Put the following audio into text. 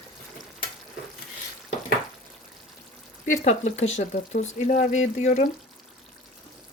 Bir tatlı kaşığı da tuz ilave ediyorum.